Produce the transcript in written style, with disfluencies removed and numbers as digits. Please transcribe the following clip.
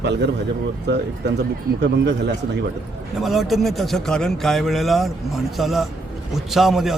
पालघर भाजपवरचा एक त्यांचा मुखभंग झाला असं नाही वाटत? नाही, मला वाटत नाही तसं, कारण काय वेळेला माणसाला उत्साहामध्ये.